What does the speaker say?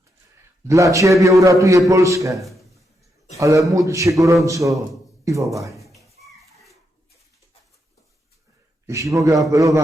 Dla Ciebie uratuję Polskę, ale módl się gorąco i wołaj. Jeśli mogę apelować,